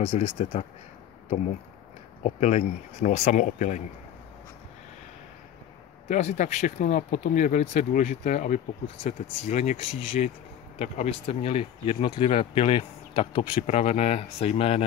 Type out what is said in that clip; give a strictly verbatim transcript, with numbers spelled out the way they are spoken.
Zamezili jste tak tomu opylení, nebo samoopylení. To je asi tak všechno, no a potom je velice důležité, aby pokud chcete cíleně křížit, tak abyste měli jednotlivé pily takto připravené se jménem.